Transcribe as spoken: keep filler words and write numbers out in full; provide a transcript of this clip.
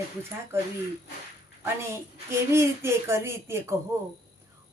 પૂજા કરવી અને કેવી રીતે કરવી તે કહો.